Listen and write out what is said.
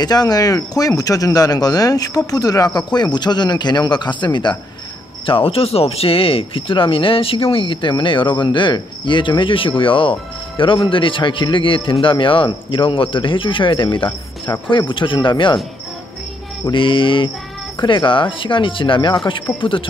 내장을 코에 묻혀준다는 거는 슈퍼푸드를 아까 코에 묻혀주는 개념과 같습니다. 자, 어쩔 수 없이 귀뚜라미는 식용이기 때문에 여러분들 이해 좀 해주시고요. 여러분들이 잘 기르게 된다면 이런 것들을 해주셔야 됩니다. 자, 코에 묻혀준다면 우리 크레가 시간이 지나면 아까 슈퍼푸드처럼